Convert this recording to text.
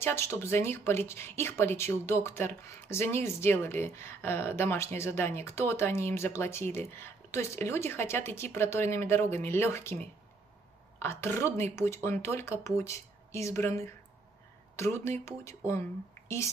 Чтобы за них их полечил доктор, за них сделали домашнее задание, кто-то, они им заплатили. То есть люди хотят идти проторенными дорогами, легкими. А трудный путь, он только путь избранных. Трудный путь, он